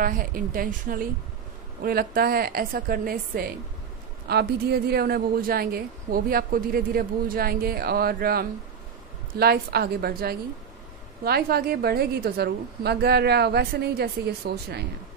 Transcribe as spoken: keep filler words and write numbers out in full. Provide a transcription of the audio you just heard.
है इंटेंशनली। उन्हें लगता है ऐसा करने से आप भी धीरे धीरे उन्हें भूल जाएंगे, वो भी आपको धीरे धीरे भूल जाएंगे और लाइफ आगे बढ़ जाएगी। लाइफ आगे बढ़ेगी तो ज़रूर, मगर वैसे नहीं जैसे ये सोच रहे हैं।